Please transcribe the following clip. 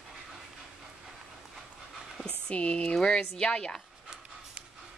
Let's see, where is Yaya?